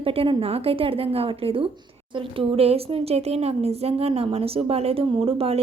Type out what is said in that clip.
పెట్టానో నాకైతే అర్థం కావట్లేదు. అసలు 2 డేస్ నుంచి అయితే నాకు నిజంగా నా మనసు బాగాలేదు, మూడు బాగాలేదు.